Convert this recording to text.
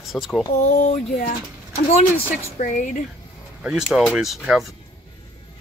So that's cool. Oh, yeah. I'm going into sixth grade. I used to always have.